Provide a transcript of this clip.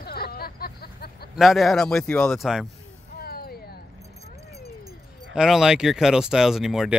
Now, Dad, I'm with you all the time. Oh, yeah. I don't like your cuddle styles anymore, Dad.